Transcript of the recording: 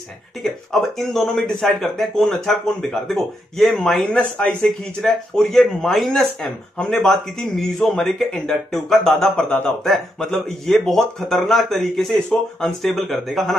हैं, ठीक है। अब इन दोनों में डिसाइड करते हैं कौन अच्छा कौन बेकार। देखो ये -I से खींच रहा है और ये -M, हमने बात की थी मीजोमेरिक इंडक्टिव का दादा परदादा होता है, मतलब ये बहुत खतरनाक तरीके से इसको अनस्टेबल कर देगा, है ना।